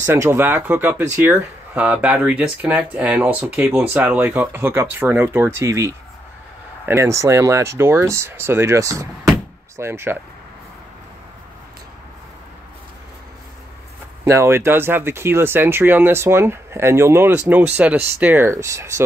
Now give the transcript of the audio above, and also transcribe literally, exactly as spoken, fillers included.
Central vac hookup is here, uh, battery disconnect, and also cable and satellite hookups for an outdoor T V. And then slam latch doors, so they just slam shut. Now it does have the keyless entry on this one, and you'll notice no set of stairs. So